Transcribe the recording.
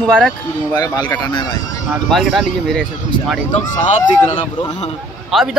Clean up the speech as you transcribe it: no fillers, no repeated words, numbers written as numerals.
मुबारक। ईद मुबारक। बाल कटाना है भाई। हाँ तो बाल कटा लीजिए मेरे ऐसे, तुम स्मार्ट एकदम साफ दिख रहा ना ब्रो। आप।